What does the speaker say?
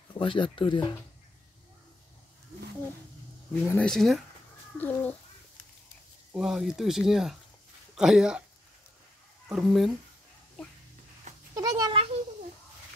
Awas jatuh dia. Gimana isinya? Gini. Wah, gitu isinya. Kayak permen. Ya. Kita nyalahin.